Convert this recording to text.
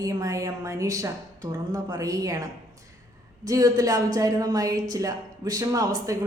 മായ മനീഷ തുറന്നു പറയുകയാണ്. ജീവിതത്തിൽ അവിചാരിതമായ ചില വിഷമ അവസ്ഥകൾ.